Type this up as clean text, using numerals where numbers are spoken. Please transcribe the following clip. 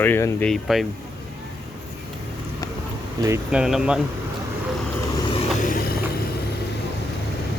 So yun, day 5. Late na naman.